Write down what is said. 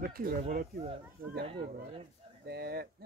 De kivel valakivel? De.